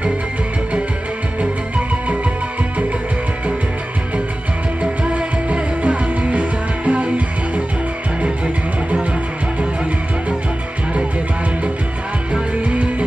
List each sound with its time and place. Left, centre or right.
5.0 s music: right
12.6 s music: right